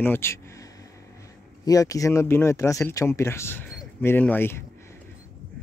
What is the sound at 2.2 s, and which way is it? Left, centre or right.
Speech, left.